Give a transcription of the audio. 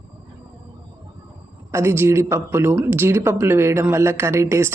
10 జీడిపప్పులు. జీడిపప్పులు వేయడం వల్ల కర్రీ టేస్ట్.